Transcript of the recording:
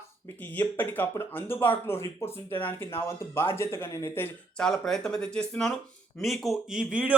మీకు ఎప్పటికప్పుడు అందుబాటులో రిపోర్ట్స్ ఉంచడానికి నా వంతు బాధ్యతగా నేనైతే చాలా ప్రయత్నం అయితే చేస్తున్నాను. మీకు ఈ వీడియో.